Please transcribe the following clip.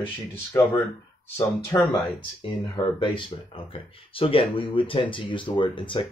She discovered some termites in her basement. Okay, so again, we would tend to use the word.